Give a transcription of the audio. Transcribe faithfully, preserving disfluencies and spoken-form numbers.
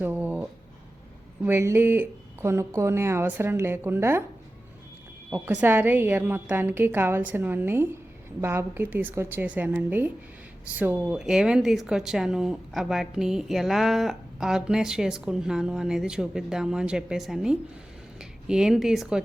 So వెళ్ళి కొనుక్కోనే అవసరం లేకుండా ఒక్కసారే ఇయర్ మొత్తానికి కావాల్సినవన్నీ బాబుకి తీసుకొచ్చేసానండి. సో ఏమేమి తీసుకొచ్చాను, వాటిని ఎలా ఆర్గనైజ్ చేసుకుంటున్నాను అనేది చూపిద్దాము అని చెప్పేసి అని ఏం తీసుకొ.